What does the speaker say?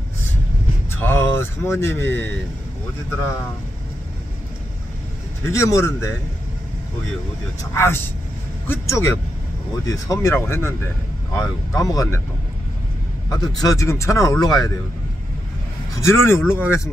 저 사모님이 어디더라? 되게 멀은데 거기 어디요? 저 끝쪽에 어디 섬이라고 했는데 아유 까먹었네 또. 하여튼 저 지금 천안 올라가야 돼요. 부지런히 올라가겠습니다.